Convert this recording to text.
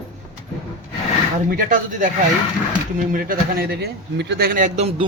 আর মিটারটা যদি দেখাই একটু, মিটারটা দেখান, এদিকে মিটার দেখেন একদম।